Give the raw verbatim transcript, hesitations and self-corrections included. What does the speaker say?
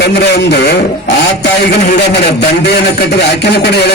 ಅಂದ್ರೆ ಒಂದು ಆ ತಾಯಿಗೂ ಹಿಂಗ ಮಾಡ್ಯಾರ, ದಂಡೆಯನ್ನ ಕಟ್ಟಿದ ಆಕೆನೂ ಕೂಡ.